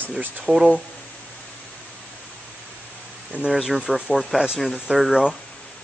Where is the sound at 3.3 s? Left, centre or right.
Right; by 5.2 s centre.